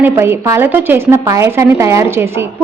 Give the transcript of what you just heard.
దానిపై పాలతో చేసిన పాయసాన్ని తయారు చేసి.